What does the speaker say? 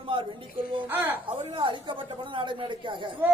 வேண்டிக் கொள்வோம். அவர்களால் அளிக்கப்பட்ட பண நாடக மேடைக்காக.